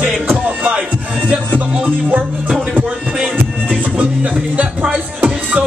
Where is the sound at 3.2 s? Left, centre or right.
Centre.